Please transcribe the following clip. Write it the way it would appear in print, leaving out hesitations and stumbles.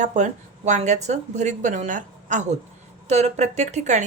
आपण वांग्याचं भरीत बनवणार आहोत. तर प्रत्येक ठिकाणी.